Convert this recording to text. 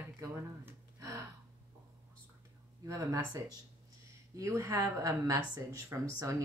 Got it going on. Oh, Scorpio. You have a message. You have a message from Sonia.